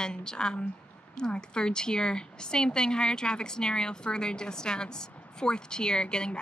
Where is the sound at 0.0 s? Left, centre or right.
Centre.